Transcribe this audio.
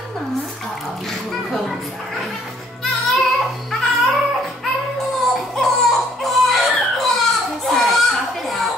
Mama. Uh-oh. Oh, sorry. That's all right. Cough it out.